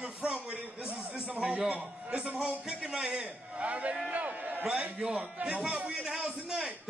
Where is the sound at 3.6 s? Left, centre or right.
Right.